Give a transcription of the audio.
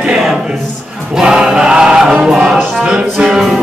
Campus while I watch the two.